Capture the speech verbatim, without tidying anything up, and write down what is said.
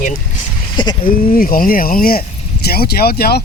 เอ้ยของเนี่ยของเนี่ยแจ๋วแจ๋วแจ๋ว